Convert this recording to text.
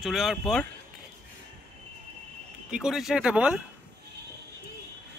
চলে যাওয়ার পর কি করেছে এটা বল?